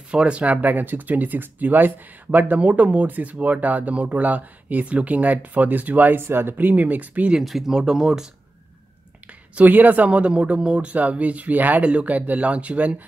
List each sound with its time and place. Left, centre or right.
0.1 s speech: right
6.2 s speech: right
6.5 s speech: right
7.4 s speech: centre
9.6 s speech: right